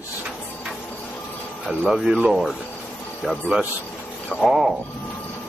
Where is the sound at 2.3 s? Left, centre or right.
Centre.